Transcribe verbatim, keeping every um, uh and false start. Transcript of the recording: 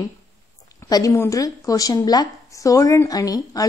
பதிமூன்று கோஷன் பிளாக் சோழன் அணி.